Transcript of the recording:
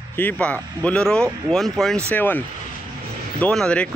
ही पहा, बोलेरो 1.7, 2021.